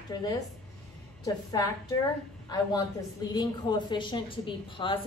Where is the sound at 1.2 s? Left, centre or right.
Centre.